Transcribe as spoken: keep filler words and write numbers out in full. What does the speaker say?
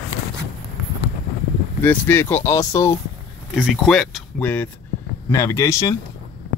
This vehicle also is equipped with navigation,